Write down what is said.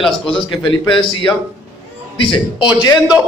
Las cosas que Felipe decía, dice, oyendo.